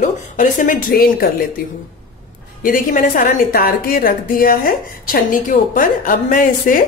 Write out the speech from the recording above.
और इसे मैं ड्रेन कर लेती हूँ। ये देखिए मैंने सारा नितार के रख दिया है छन्नी के ऊपर। अब मैं इसे